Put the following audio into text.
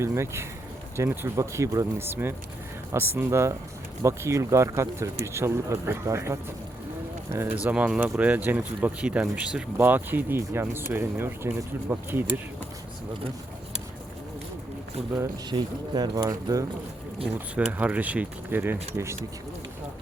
Bilmek Cennetül Baki buranın ismi. Aslında Bakiyül Garkat'tır. Bir çalılık adıdır Garkat. Zamanla buraya Cennetül Baki denmiştir. Baki değil, yanlış söyleniyor. Cennetül Baki'dir asıl adı. Burada şehitlikler vardı. Uhud ve Harre şehitlikleri geçtik.